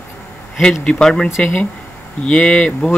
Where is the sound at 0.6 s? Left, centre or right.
Centre.